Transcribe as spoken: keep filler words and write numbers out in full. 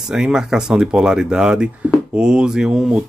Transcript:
Em marcação de polaridade, use um